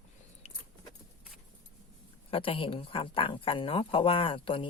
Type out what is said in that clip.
ก็จะเห็นความต่างกันเนาะเพราะว่าตัวนี้